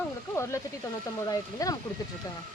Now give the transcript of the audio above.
உங்களுக்கு 1,99,000லேருந்து நம்ம கொடுத்துட்ருக்கோங்க.